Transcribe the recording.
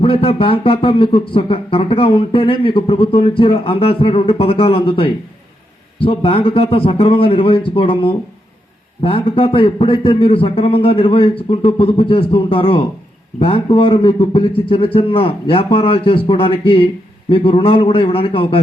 ఎప్పుడైతే బ్యాంక్ ఖాతా మీకు కరెక్ట్గా ఉంటేనే మీకు ప్రభుత్వం నుంచి అందాల్సినటువంటి పథకాలు అందుతాయి. సో బ్యాంకు ఖాతా సక్రమంగా నిర్వహించుకోవడము, బ్యాంకు ఖాతా ఎప్పుడైతే మీరు సక్రమంగా నిర్వహించుకుంటూ పొదుపు చేస్తూ ఉంటారో బ్యాంకు వారు మీకు పిలిచి చిన్న చిన్న వ్యాపారాలు చేసుకోవడానికి మీకు రుణాలు కూడా ఇవ్వడానికి అవకాశం.